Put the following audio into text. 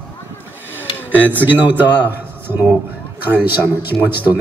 次の歌はその感謝の気持ちとね。